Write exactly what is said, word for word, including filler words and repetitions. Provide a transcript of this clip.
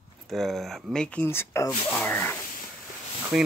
The makings of our clean.